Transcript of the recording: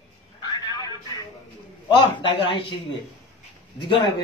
ও, driver আঁই দিবে। দিগো না।